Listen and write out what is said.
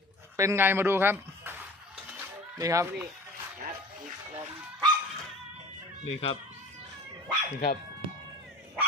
เป็นไงมาดูครับ นี่ครับ นี่ครับ นี่ครับ